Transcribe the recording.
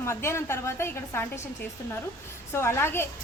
మధ్యాహ్నం తర్వాత ఇక్కడ శానిటేషన్ చేస్తున్నారు. సో అలాగే.